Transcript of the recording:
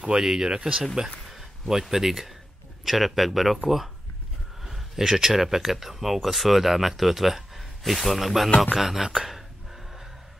Vagy így a rekeszekbe, vagy pedig cserepekbe rakva, és a cserepeket magukat földdel megtöltve itt vannak benne a kánák.